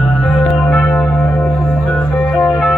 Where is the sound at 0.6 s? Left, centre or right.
Left.